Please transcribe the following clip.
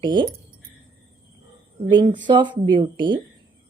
Wings of Beauty.